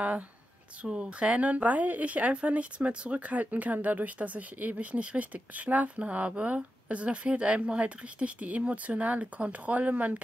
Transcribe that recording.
Zu Tränen, weil ich einfach nichts mehr zurückhalten kann, dadurch, dass ich ewig nicht richtig geschlafen habe. Also da fehlt einem halt richtig die emotionale Kontrolle. Man